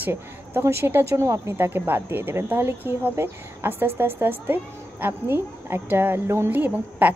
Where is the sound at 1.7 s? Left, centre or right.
Right.